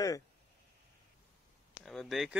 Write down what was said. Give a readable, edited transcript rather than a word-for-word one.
अब देख।